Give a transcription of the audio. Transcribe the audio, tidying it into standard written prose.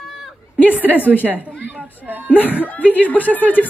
Nie stresuj się. No, widzisz, bo siostra cię.